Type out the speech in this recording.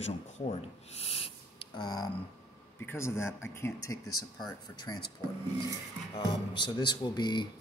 Cord. Because of that, I can't take this apart for transport. So this will be